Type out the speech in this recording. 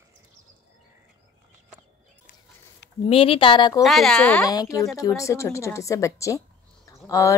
मेरी तारा को फिर से हो गए हैं क्यूट क्यूट से छोटे छोटे से बच्चे। और।